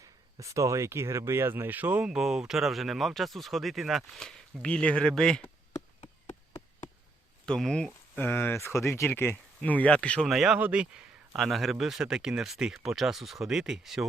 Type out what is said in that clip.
З того, які гриби я знайшов, бо вчора вже не мав часу сходити на білі гриби. Тому сходив тільки, ну, я пішов на ягоди, а на гриби все-таки не встиг по часу сходити. Сьогодні.